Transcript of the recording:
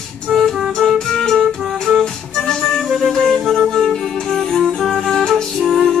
Girl, you might be a problem. Run away, run away, run away, run away. I know that I should.